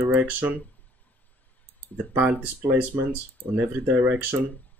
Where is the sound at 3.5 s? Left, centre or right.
Right.